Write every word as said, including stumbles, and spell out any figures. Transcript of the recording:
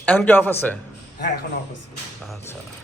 এখন কি অফ আছে? হ্যাঁ, এখন অফ আছে। আচ্ছা।